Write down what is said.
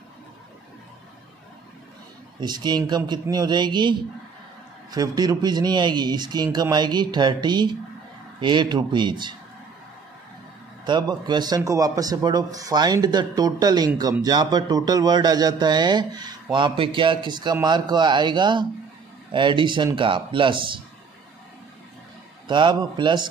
इसकी इनकम कितनी हो जाएगी? 50 रुपीज़ नहीं आएगी, इसकी इनकम आएगी 38 रुपीज़। तब क्वेश्चन को वापस से पढ़ो, find the total income. जहाँ पर टोटल वर्ड आ जाता है वहाँ पे क्या किसका मार्क आएगा? एडिशन का, प्लस। तब प्लस।